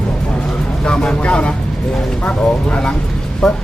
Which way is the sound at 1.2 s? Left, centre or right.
Left.